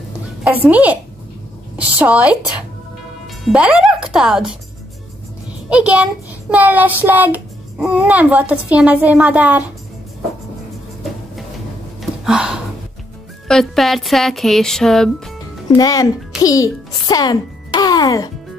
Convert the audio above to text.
Ez mi? Sajt? Beleraktad? Igen, mellesleg nem volt ott filmező madár. 5 perccel később. Nem hiszem el!